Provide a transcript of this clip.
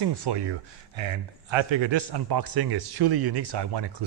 For you. And I figure this unboxing is truly unique, so I want to include